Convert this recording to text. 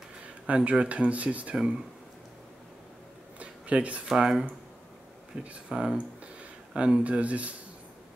Android 10 system, PX5, and this.